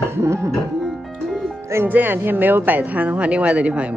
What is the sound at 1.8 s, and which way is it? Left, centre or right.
A woman's voice, right.